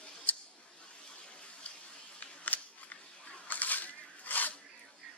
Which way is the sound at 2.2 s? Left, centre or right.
Left.